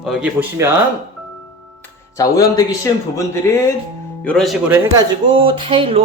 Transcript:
여기 보시면 자, 오염되기 쉬운 부분들은 이런 식으로 해가지고 타일로.